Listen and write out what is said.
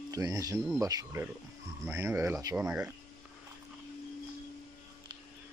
Esto viene siendo un basurero. Me imagino que de la zona acá.